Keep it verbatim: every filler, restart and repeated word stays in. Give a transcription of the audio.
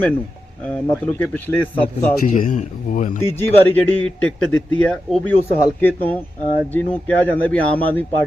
مینوں ا، مطلب کہ پچھلے ست سال چ ہے، اوہ ہے نا۔ تیجی واری جیہڑی ٹکٹ دتی ہے، اوہ وی اس حلقے توں ا، جیہنوں کہیا جاندا وی عام آدمی پارٹی۔